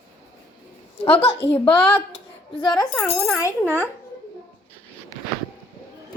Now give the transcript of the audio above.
अगं हे बघ, तू जरा सांगून ऐक ना.